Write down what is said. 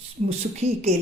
सुखी केले.